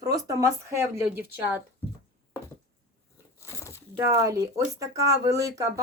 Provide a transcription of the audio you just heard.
Просто must have для дівчат. Далі, ось така велика.